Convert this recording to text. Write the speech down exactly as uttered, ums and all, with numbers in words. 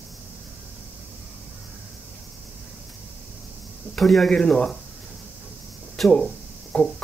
取り上げるのは超国